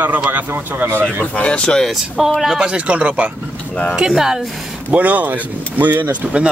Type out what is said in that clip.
La ropa, que hace mucho calor aquí. Por favor. Eso es. Hola. No paséis con ropa. Hola. ¿Qué tal? Bueno, muy bien, estupenda.